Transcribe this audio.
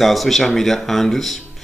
Our social media handles.